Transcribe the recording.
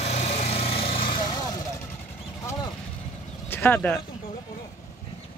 Ada.